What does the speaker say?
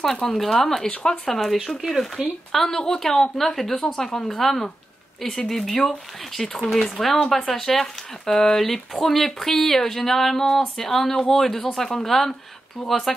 50 grammes et je crois que ça m'avait choqué le prix. 1,49 € les 250 grammes. Et c'est des bio, j'ai trouvé vraiment pas ça cher. Les premiers prix généralement c'est 1 € et 250 grammes pour